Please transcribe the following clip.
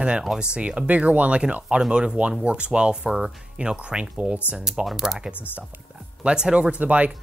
And then obviously a bigger one, like an automotive one, works well for, you know, crank bolts and bottom brackets and stuff like that. Let's head over to the bike.